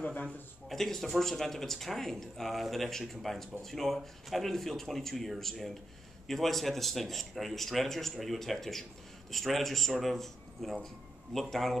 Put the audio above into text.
Event this is for? I think it's the first event of its kind that actually combines both. You know, I've been in the field 22 years, and you've always had this thing: are you a strategist? Are you a tactician? The strategist sort of, look down a little